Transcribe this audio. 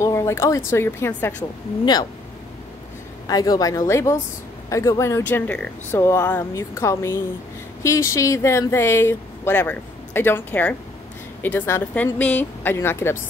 Are like, oh, so you're pansexual. No. I go by no labels. I go by no gender. So you can call me he, she, them, they, whatever. I don't care. It does not offend me. I do not get upset.